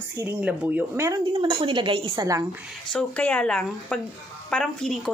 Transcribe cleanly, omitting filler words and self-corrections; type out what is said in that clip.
Siling labuyo. Meron din naman ako nilagay, isa lang. So, kaya lang, pag parang feeling ko